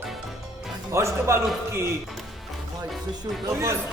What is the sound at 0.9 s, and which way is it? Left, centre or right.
Speech, right.